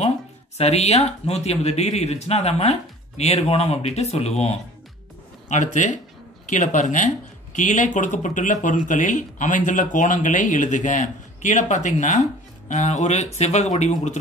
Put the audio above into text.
சரியா 180 டிகிரி இருந்துச்சுன்னா அதை நம்ம நேர்கோணம் அப்படின்ட்டு சொல்லுவோம். அடுத்து கீழே பாருங்க, கீழே கொடுக்கப்பட்டுள்ள பொருட்களில் அமைந்துள்ள கோணங்களை எழுதுக. கீழே பார்த்தீங்கன்னா ஒரு செவ்வக வடிவம் கொடுத்துருக்காங்க.